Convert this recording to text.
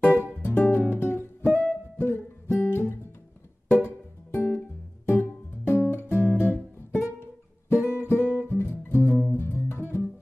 (no speech)